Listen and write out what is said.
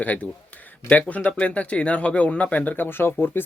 দেখাই দেবো। ব্যাক পোর্শনটা প্লেন থাকছে, ইনার হবে ওড়না, প্যান্টের কাপড় সহ 4 পিস।